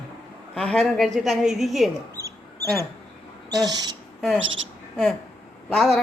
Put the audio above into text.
ആഹാരം കഴിച്ചിട്ട് അങ്ങനെ ഇരിക്കുകയാണ്. ആ ആ ആ ആ വാ.